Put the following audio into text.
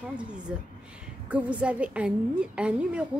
Marchandise, que vous avez un numéro.